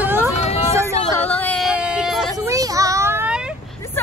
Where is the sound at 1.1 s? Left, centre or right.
Centre.